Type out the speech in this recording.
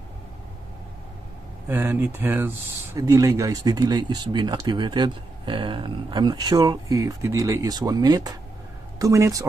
And it has a delay, guys. The delay is being activated, and I'm not sure if the delay is 1 minute, 2 minutes,